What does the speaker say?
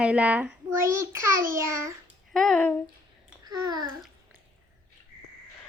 खायला. पोळी खाल्या. हा. हा.